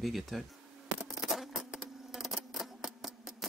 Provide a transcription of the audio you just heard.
Végétal.